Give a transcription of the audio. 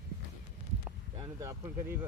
त्यानंतर आपण कधी.